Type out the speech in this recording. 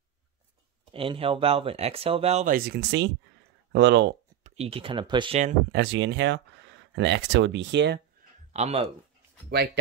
Inhale valve and exhale valve, as you can see. A little, you can kind of push in as you inhale, and the exhale would be here. I'm gonna write